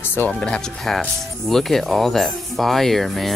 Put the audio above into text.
So I'm gonna have to pass. Look at all that fire, man.